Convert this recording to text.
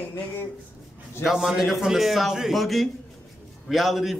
Got my nigga from the South, Boogie. Reality.